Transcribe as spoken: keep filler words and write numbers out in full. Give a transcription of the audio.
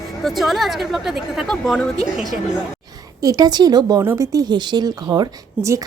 তো চলো আজকের ব্লগটা দেখতে থাকো বনবতী হেসেল নিয়ে। এটা ছিল বনবতী হেসেল ঘর, যেখানে।